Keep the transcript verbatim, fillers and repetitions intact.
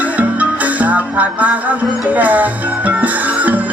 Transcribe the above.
ครับถัดมาครับชุดสีแดง